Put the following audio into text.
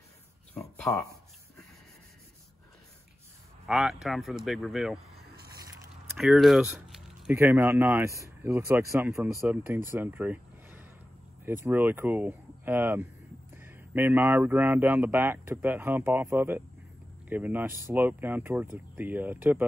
It's gonna pop. All right, time for the big reveal. Here it is. He came out nice. It looks like something from the 17th century. It's really cool. Me and Myra ground down the back, took that hump off of it, gave it a nice slope down towards the tip.